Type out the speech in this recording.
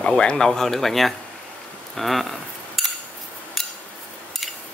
Bảo quản lâu hơn nữa các bạn nha. Đó.